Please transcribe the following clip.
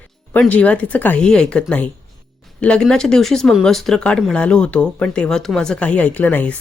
पण जीवा तिचं काहीही ऐकत नाही. लग्नाच्या दिवशीच मंगळसूत्र काढ म्हणालो होतो, पण तेव्हा तू माझं काही ऐकलं नाहीस.